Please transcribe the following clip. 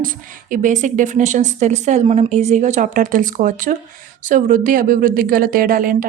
ఈ basic definitions తెలిస్తే అది మనం ఈజీగా చాప్టర్ తెలుసుకోవచ్చు. సో వృద్ధి అభివృద్ధికి గల తేడాలు ఏంటంటే.